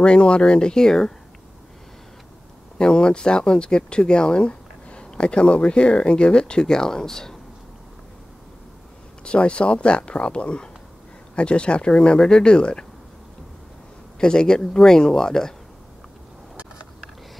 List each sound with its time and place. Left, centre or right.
0.0 s speech: centre
2.8 s speech: centre
9.2 s speech: left
14.2 s speech: centre